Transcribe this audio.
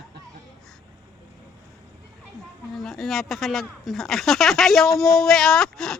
Napakalag... Ayaw umuwi, oh.